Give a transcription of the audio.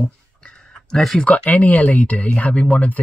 Now, if you've got any LED, having one of